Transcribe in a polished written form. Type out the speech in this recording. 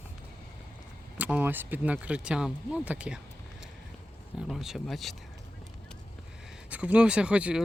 Ось під накриттям. Ну таке. Коротше, бачите. Скупнувся хоч.